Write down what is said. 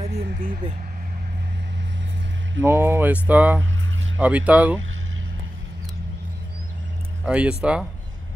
Nadie vive. No está habitado. Ahí está.